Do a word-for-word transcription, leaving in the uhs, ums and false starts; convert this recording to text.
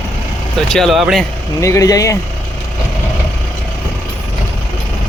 તો ચાલો, આપણે નીકળી જઈએ.